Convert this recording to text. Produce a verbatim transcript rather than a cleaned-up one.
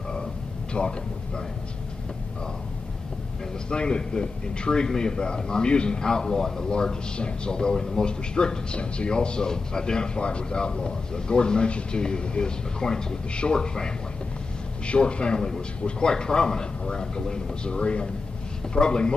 Uh, talking with Vance. Um, and the thing that, that intrigued me about him, I'm using outlaw in the largest sense, although in the most restricted sense, he also identified with outlaws. Uh, Gordon mentioned to you his acquaintance with the Short family. The Short family was, was quite prominent around Galena, Missouri, and probably